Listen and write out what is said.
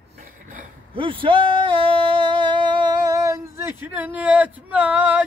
Hüseyin zikrini etmek.